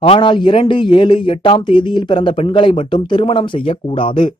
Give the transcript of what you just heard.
ஆனால் 2, 7, 8ஆம் தேதியில் பிறந்த பெண்களை மட்டும் திருமணம் செய்யக்கூடாது.